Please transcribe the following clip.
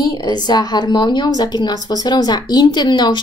za harmonią, za piękną atmosferą, za intymnością.